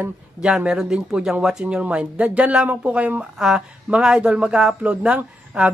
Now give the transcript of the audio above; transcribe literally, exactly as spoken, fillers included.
Diyan, meron din po diyang What's in Your Mind. Diyan lamang po kayo uh, mga idol mag-upload ng uh,